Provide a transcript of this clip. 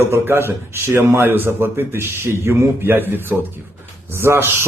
Ріелтор каже, що я маю заплатити ще йому 5%. За що?